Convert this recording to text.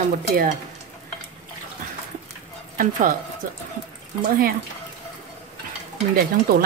Một thìa ăn phở mỡ heo. Mình để trong tủ lạnh.